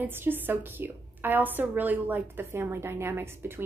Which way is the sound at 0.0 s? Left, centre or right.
Right.